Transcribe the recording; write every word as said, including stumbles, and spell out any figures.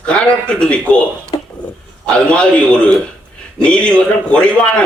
Corrupt to the core. அது மாதிரி ஒரு நீதிமன்றம் குறைவான.